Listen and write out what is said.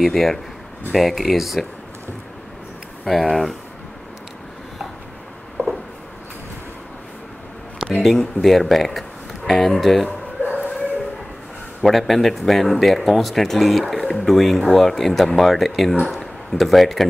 Their back is bending their back, and what happened that when they are constantly doing work in the mud, in the wet conditions.